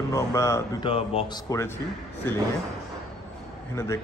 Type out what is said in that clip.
জন্য আমরা দুইটা বক্স করেছি সিলিংয়ে। এখানে।